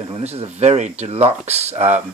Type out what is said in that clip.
Gentlemen, this is a very deluxe